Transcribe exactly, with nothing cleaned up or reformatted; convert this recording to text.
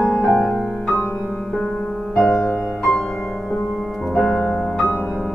(no speech)